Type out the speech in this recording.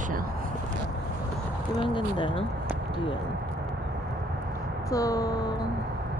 Siya. Diba ang ganda? Yun. So,